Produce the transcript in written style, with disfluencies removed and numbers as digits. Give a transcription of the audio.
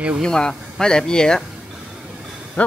Nhiều nhưng mà máy đẹp như vậy á. Rất.